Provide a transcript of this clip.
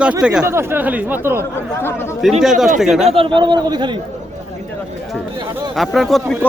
10 টাকা। 10 টাকা খালি মাত্র। তিনটায় 10 টাকা না? 10, বড় বড় কপি খালি। আপনার কত?